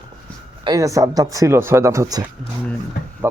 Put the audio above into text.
এই যে 4 দাঁত ছিল, 6 দাঁত হচ্ছে।